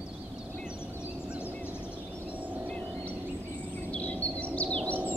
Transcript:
(no speech)